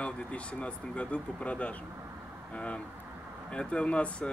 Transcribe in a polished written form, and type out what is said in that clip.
В 2017 году по продажам. Это у нас